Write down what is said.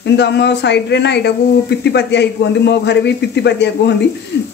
କିନ୍ତୁ ଆମ ସାଇଡ଼୍ରେ ନା ଏଇଟାକୁ ପିତିପାତିଆ ହିଁ କୁହନ୍ତି, ମୋ ଘରେ ବି ପିତିପାତିଆ କୁହନ୍ତି।